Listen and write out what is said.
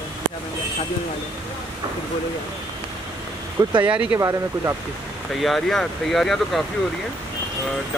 शादी होने वाले हैं, कुछ बोलोगे? कुछ तैयारी के बारे में कुछ आपकी? तैयारियां तो काफ़ी हो रही हैं।